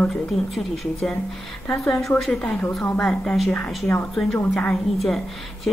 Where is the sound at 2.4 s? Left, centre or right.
Left.